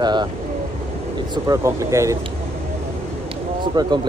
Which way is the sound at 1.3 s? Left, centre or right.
Centre.